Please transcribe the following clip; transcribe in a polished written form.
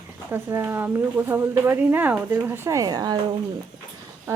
তাছাড়া আমিও কথা বলতে পারি না ওদের ভাষায়। আর।